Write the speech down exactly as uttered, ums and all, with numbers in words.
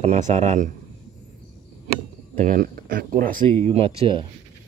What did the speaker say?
Penasaran dengan akurasi Yumaja.